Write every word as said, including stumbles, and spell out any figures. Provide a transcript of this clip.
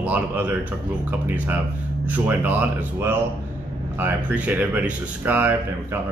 A lot of other junk removal companies have joined on as well. I appreciate everybody subscribed, and we've gotten